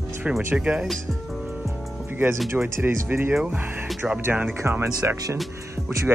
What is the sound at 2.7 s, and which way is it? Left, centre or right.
Speech, right.